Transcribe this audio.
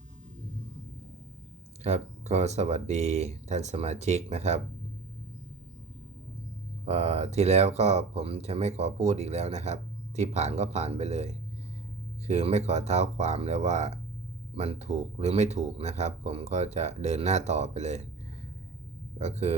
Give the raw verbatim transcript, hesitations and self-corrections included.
ครับก็สวัสดีท่านสมาชิกนะครับ ที่แล้วก็ผมจะไม่ขอพูดอีกแล้วนะครับ ที่ผ่านก็ผ่านไปเลย คือไม่ขอเท้าความแล้วว่า มันถูกหรือไม่ถูกนะครับ ผมก็จะเดินหน้าต่อไปเลย ก็คือ